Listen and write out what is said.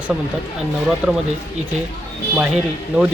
असं म्हणतात. आणि नवरात्रामध्ये इथे माहेरी 9.